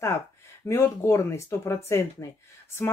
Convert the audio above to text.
Мед горный, стопроцентный.